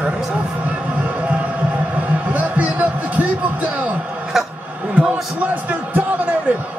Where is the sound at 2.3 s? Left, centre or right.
Right.